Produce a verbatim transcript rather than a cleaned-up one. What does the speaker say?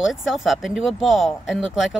Itself up into a ball and look like a